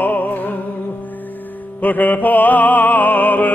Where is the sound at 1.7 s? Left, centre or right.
Left.